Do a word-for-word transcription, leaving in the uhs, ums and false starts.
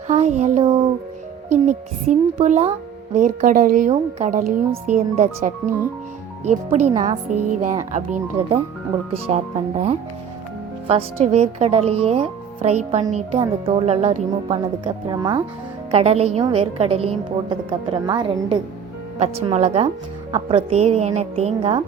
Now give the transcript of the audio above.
Hi hello, இன்றைக்கி சிம்பிளாக வேர்க்கடலையும் கடலையும் சேர்ந்த சட்னி எப்படி நான் செய்வேன் அப்படின்றத உங்களுக்கு ஷேர் பண்ணுறேன். ஃபஸ்ட்டு வேர்க்கடலையே ஃப்ரை பண்ணிவிட்டு அந்த தோலெல்லாம் ரிமூவ் பண்ணதுக்கப்புறமா கடலையும் வேர்க்கடலையும் போட்டதுக்கப்புறமா ரெண்டு பச்சை மிளகா, அப்புறம் தேவையான தேங்காய்.